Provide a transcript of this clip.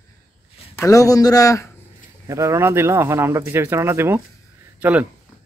Hello বন্ধুরা, এটা রওনা দিল, এখন আমরা পিছে পিছে রওনা দিব, চলেন।